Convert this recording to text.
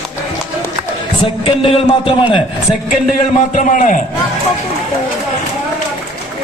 സെക്കൻഡുകൾ മാത്രമാണ്, സെക്കൻഡുകൾ മാത്രമാണ്.